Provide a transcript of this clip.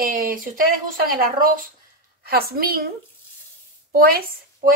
Si ustedes usan el arroz jazmín, pues